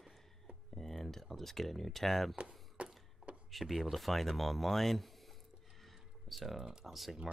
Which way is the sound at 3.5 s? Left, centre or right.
Centre.